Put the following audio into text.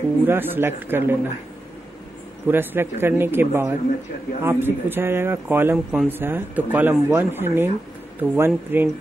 पूरा सेलेक्ट कर लेना है। पूरा सेलेक्ट करने के बाद आपसे पूछा जाएगा कॉलम कौन सा है, तो कॉलम 1 है नेम, तो 1 प्रिंट।